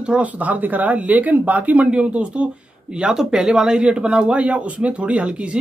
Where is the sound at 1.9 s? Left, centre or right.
Right.